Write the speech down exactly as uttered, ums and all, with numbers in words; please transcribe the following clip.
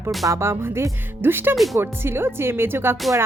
তারপর বাবা আমাদের দুষ্টামি করছিল যে মেজো কাকু আর।